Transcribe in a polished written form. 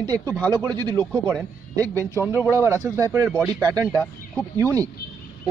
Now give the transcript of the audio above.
কিন্তু একটু ভালো করে যদি লক্ষ্য করেন দেখবেন চন্দ্রবোড়া বা রাসেলস ভাইপারের বডি প্যাটার্নটা খুব ইউনিক।